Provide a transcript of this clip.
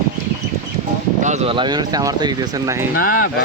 তাজওয়াল আমি মনে হচ্ছে আমার তো দিতেছেন নাহি। না।